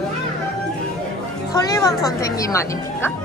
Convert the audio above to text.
설리번 선생님 아닙니까?